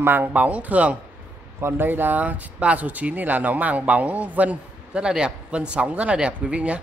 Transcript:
Màng bóng thường. Còn đây là 3 số 9 thì là nó màng bóng vân rất là đẹp, vân sóng rất là đẹp quý vị nhé.